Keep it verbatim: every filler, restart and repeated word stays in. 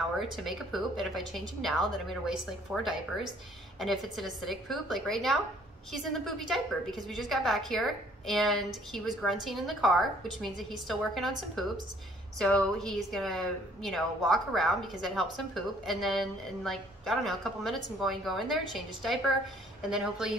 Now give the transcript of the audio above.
Hour to make a poop, and if I change him now, then I'm gonna waste like four diapers. And if it's an acidic poop, like right now, he's in the poopy diaper because we just got back here and he was grunting in the car, which means that he's still working on some poops. So he's gonna, you know, walk around because it helps him poop. And then in like, I don't know, a couple minutes, I'm going to go in there, change his diaper, and then hopefully he